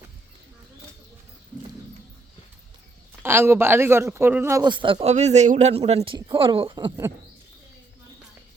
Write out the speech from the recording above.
আঙ্গো বাড়ি ঘরের করুণ অবস্থা, কবে যে উড়ান মুড়ান ঠিক করবো।